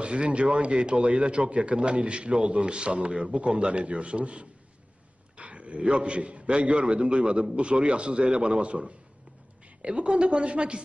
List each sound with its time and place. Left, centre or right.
0.0 s a man's voice: right